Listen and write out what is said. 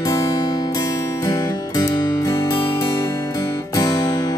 (no speech)